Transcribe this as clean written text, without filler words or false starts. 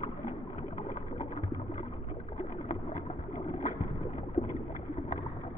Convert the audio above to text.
(no speech)